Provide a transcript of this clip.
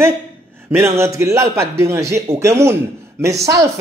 Men nan rantre l la, l pa t deranje oken moun. Men sa l fè.